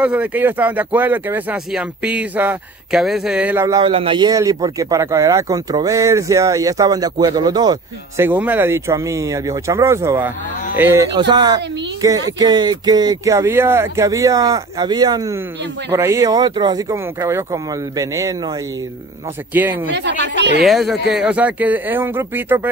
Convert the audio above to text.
De que ellos estaban de acuerdo, que a veces hacían pizza, que a veces él hablaba de la Nayeli porque para crear controversia, y estaban de acuerdo los dos, según me lo ha dicho a mí el viejo Chambroso, va. O sea, que habían por ahí otros, así como creo yo, como el Veneno y no sé quién, y eso, que, o sea, que es un grupito.